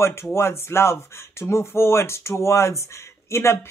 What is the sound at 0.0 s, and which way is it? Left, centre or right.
Speech, left.